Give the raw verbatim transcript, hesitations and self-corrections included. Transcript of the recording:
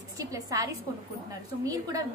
Sixty plus saris కొనుక్కుంటున్నారు. So మీరు కూడా.